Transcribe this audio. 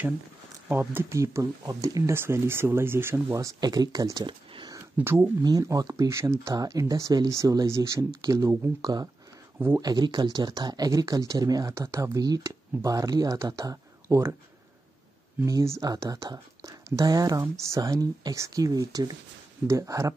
Of the people of the Indus Valley Civilization was agriculture. जो main occupation था Indus valley civilisation के लोगों का वो एग्रीकल्चर था। एग्रीकल्चर में आता था वीट, बार्ली आता था और मेज़ आता था। Dayaram Sahni excavated the Harappa.